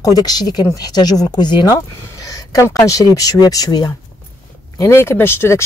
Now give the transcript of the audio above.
وداكشي اللي كنحتاجو في الكوزينة كنبقى نشري بشوية بشوية. يعني كما شفتوا داك.